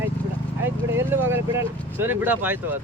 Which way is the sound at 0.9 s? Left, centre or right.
Centre.